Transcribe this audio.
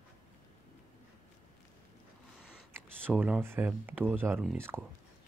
16 Feb 2019 को।